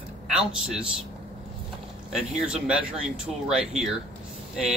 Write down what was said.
ounces. And here's a measuring tool right here.